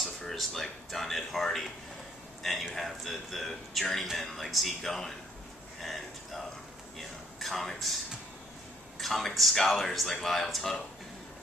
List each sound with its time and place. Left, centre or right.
0.0 s speech: centre
2.7 s speech: centre